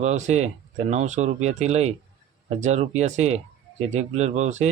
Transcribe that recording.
ભાવ છે તે 900 રૂપિયાથી લઈ 1000 રૂપિયા છે, જે રેગ્યુલર ભાવ છે.